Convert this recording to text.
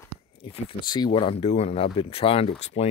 If you can see what I'm doing, and I've been trying to explain.